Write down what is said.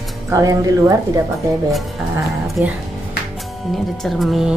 Kalau yang di luar tidak pakai bathtub ya. Ini ada cermin.